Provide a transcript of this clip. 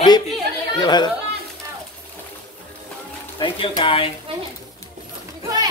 Beep. Thank you, guy.